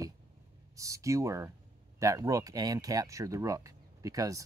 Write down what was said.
Skewer that rook and capture the rook, because